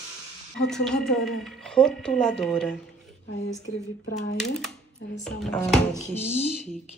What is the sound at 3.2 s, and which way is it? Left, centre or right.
Speech, left.